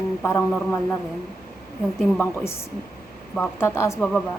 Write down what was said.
Parang normal na rin. Yung timbang ko is tataas, bababa.